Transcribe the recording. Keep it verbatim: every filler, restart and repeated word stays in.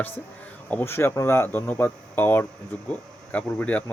আসছে। অবশ্যই আপনারা ধন্যবাদ পাওয়ার যোগ্য কাপড় বিডি আপনার।